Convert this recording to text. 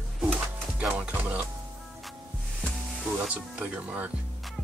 Ooh, got one coming up. Ooh, that's a bigger mark.